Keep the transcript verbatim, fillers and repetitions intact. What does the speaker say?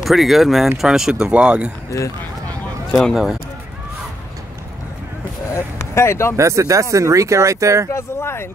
Pretty good, man. Trying to shoot the vlog. Yeah. ¿Qué onda, güey? Hey, don't. That's it. That's Enrique right there. Cross the line.